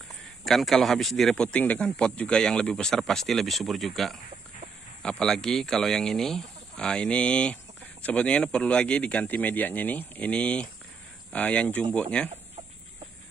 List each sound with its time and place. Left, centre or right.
0.5 s a man's voice: centre
1.6 s speech: left; by 4.2 s centre
5.2 s speech: centre